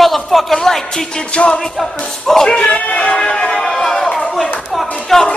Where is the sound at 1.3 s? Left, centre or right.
Left.